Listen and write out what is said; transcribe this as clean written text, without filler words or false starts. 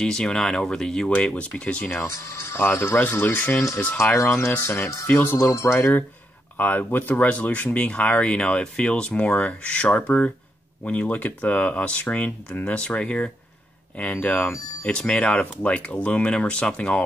DZ09 over the U8 was because, you know, the resolution is higher on this and it feels a little brighter. With the resolution being higher, you know, it feels more sharper when you look at the screen than this right here. And it's made out of like aluminum or something all